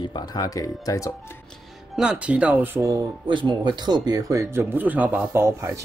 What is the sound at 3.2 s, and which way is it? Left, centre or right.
Speech, right.